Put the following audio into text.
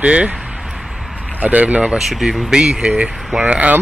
Idea. I don't even know if I should even be here where I am.